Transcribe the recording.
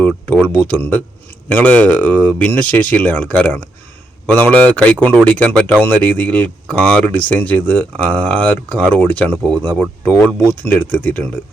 Toll ബൂത്തുണ്ട്. ഞങ്ങൾ ഭിന്നശേഷിയുള്ള ആൾക്കാരാണ്. അപ്പോൾ നമ്മൾ കൈക്കൊണ്ട് ഓടിക്കാൻ പറ്റാവുന്ന രീതിയിൽ കാറ് ഡിസൈൻ ചെയ്ത് ആ ഒരു കാർ ഓടിച്ചാണ് പോകുന്നത്. അപ്പോൾ ടോൾ ബൂത്തിന്റെ അടുത്തെത്തിയിട്ടുണ്ട്.